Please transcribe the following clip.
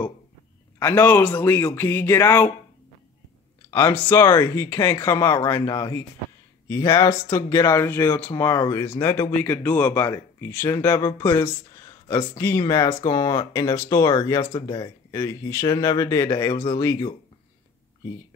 I know it was illegal. Can he get out? I'm sorry, he can't come out right now. He has to get out of jail tomorrow. There's nothing we could do about it. He shouldn't ever put a ski mask on in the store yesterday. He should never did that. It was illegal.